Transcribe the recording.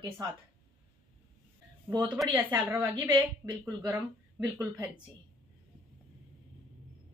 के साथ। बहुत बढ़िया स्याल रहेगी बे, बिल्कुल गर्म, बिल्कुल फैंसी।